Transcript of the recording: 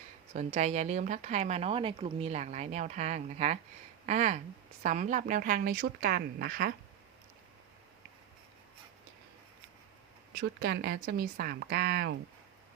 สนใจอย่าลืมทักทายมาเนาะในกลุ่มมีหลากหลายแนวทางนะคะ สำหรับแนวทางในชุดกันนะคะ ชุดกันแอดจะมี 39